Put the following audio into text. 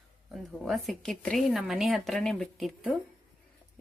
ಒಂದು ಹೂವು ಸಿಕ್ಕಿತ್ರಿ, ನಮ್ಮ ಮನೆ ಹತ್ರನೇ ಬಿಟ್ಟಿತ್ತು.